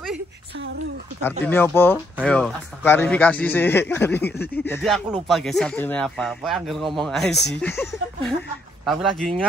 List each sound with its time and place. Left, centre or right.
1.4 s speech: centre
4.2 s a sound: left
4.6 s speech: centre